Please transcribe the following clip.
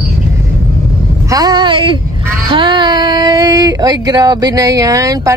Hi! Hi! Ay, grabe na yan.